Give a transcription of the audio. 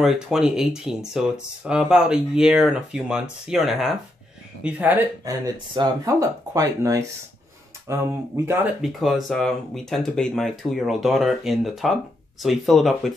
2018, so it's about a year and a few months, year and a half. We've had it, and it's held up quite nice. We got it because we tend to bathe my 2-year-old daughter in the tub, so we fill it up with